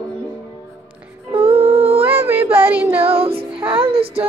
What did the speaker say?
Ooh, everybody knows how the story.